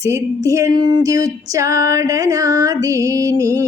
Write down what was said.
സിദ്ധ്യന്ത്യുച്ചാടനാദീനി.